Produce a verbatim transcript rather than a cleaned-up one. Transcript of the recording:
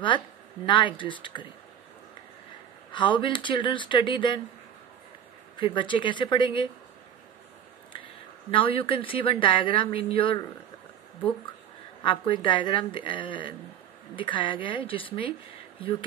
बात ना एग्जिस्ट करे। How will children study then? फिर बच्चे कैसे पढ़ेंगे? Now you can see one diagram in your book. आपको एक डायग्राम दिखाया गया है जिसमें यू.